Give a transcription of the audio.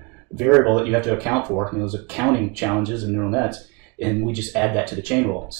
variable that you have to account for, those accounting challenges in neural nets, and we just add that to the chain rule.